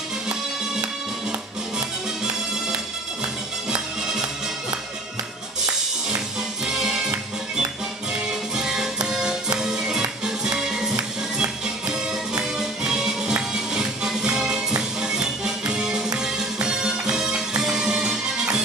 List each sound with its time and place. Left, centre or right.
1.8 s music: centre
5.7 s music: centre
8.1 s music: centre